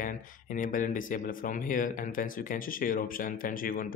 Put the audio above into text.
Can enable and disable from here. And friends, you can see share option. Friends, you want to